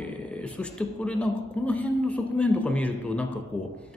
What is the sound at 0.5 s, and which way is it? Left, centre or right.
A man's voice, centre.